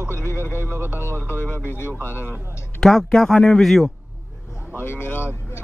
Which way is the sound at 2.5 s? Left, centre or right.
Left.